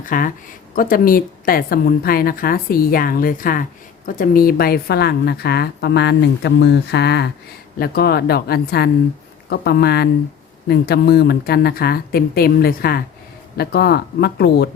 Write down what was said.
คะ ก็จะมีแต่สมุนไพรนะคะ4อย่างเลยค่ะ ก็จะมีใบฝรั่งนะคะ ประมาณ1กำมือค่ะ แล้วก็ดอกอัญชันก็ประมาณ1กำมือเหมือนกันนะคะ เต็มๆเลยค่ะ แล้วก็มะกรูด